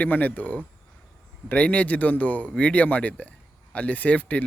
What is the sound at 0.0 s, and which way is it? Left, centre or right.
Speech, left.